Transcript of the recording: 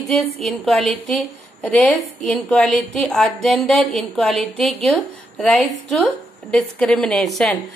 Religious inequality, race inequality or gender inequality give rise to discrimination.